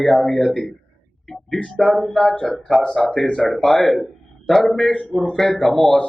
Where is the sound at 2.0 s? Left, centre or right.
Centre.